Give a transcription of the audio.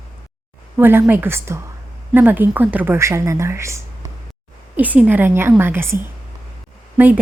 Walang may gusto na maging controversial na nurse. Isinara niya ang magazine. May